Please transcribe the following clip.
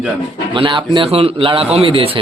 মানে আপনি এখন লাড়া কমিয়ে দিয়েছেন।